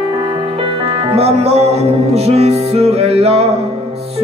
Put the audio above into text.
Maman, je serai là.